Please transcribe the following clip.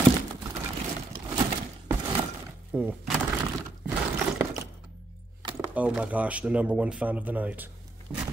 Oh my gosh, the number one find of the night.